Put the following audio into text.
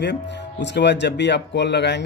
उसके बाद जब भी आप कॉल लगाएंगे।